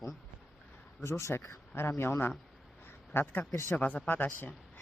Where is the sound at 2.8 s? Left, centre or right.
Left.